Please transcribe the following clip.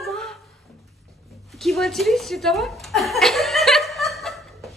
কি বলছিলিস শ্রীতমা?